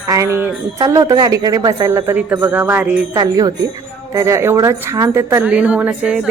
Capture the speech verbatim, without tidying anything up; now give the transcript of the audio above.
आणि चाललो होतो गाडीकडे बसायला, तर इथं बघा वारी चालली होती. तर एवढं छान ते तल्लीन होऊन असे.